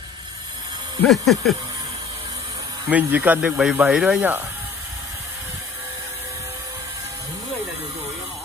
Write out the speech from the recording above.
Mình chỉ cần được 77 thôi anh ạ. 70 là được rồi em ạ.